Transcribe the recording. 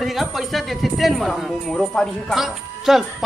पैसा देथे तेन मन। मोरो पारी हे का? हाँ, चल।